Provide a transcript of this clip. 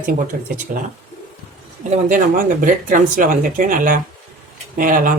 போட்டு எடுத்து வச்சுக்கலாம். அதை வந்து நம்ம இந்த பிரெட் க்ரம்ஸில் வந்துட்டு நல்லா மேலெல்லாம்.